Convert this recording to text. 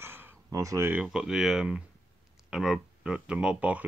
Obviously, I've got the mod box.